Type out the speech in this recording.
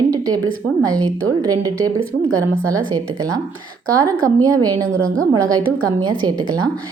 2 table spoon மல்லித்தூள், 2 table spoon garam masala சேர்த்துக்கலாம். காரம் கம்மியாக வேணுங்கிறவங்க மிளகாய்த்தூள் கம்மியாக சேர்த்துக்கலாம்.